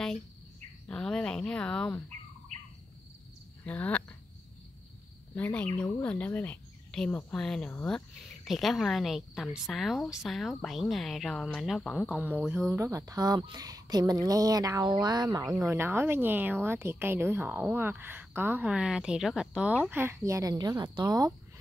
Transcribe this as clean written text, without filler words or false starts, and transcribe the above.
Đây. Đó mấy bạn thấy không? Đó. Nó đang nhú lên đó mấy bạn. Thêm một hoa nữa. Thì cái hoa này tầm 6, 7 ngày rồi mà nó vẫn còn mùi hương rất là thơm. Thì mình nghe đâu á, mọi người nói với nhau á, thì cây lưỡi hổ có hoa thì rất là tốt ha, gia đình rất là tốt.